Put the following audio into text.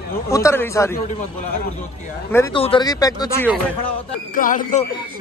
उतर गई सारी। मेरी तो उतर गई, पैक तो अच्छी हो गई। काट दो।